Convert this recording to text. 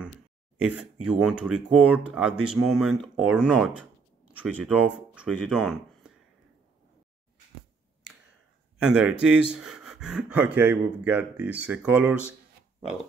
if you want to record at this moment or not. Switch it off, switch it on. And there it is. Okay, we've got these colors. Well,